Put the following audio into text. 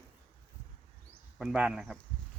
บ้านๆนะครับ